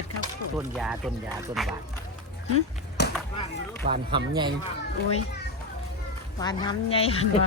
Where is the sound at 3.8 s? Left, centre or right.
Right.